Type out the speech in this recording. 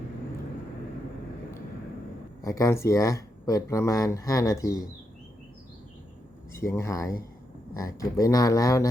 อาการเสียเปิดประมาณ 5 นาที เสียงหาย เก็บไว้นานแล้วนะ